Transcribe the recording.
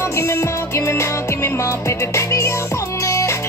Give me more, give me more, give me more, baby, baby, I want it.